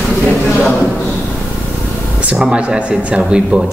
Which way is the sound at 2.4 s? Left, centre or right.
Centre.